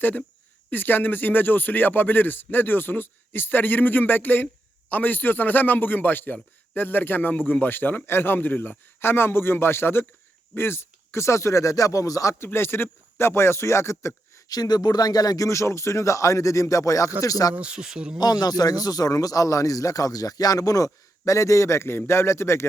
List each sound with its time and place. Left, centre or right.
0.7 s a man's voice: left
12.3 s speech: left
14.3 s speech: left
15.4 s speech: left
17.5 s speech: centre
18.2 s speech: left